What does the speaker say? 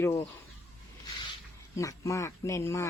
โล หนักมากแน่นมาก